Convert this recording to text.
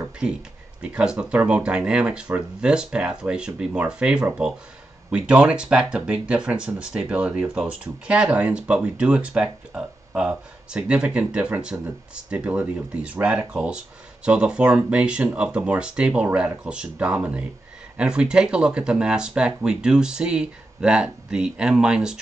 Peak, because the thermodynamics for this pathway should be more favorable. We don't expect a big difference in the stability of those two cations, but we do expect a significant difference in the stability of these radicals. So the formation of the more stable radical should dominate. And if we take a look at the mass spec, we do see that the M-2